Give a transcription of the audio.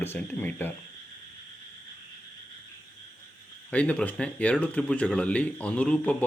Centimetre. ಐದನೇ ಪ್ರಶ್ನೆ, ಎರಡು ತ್ರಿಭುಜಗಳಲ್ಲಿ ಅನುರೂಪ.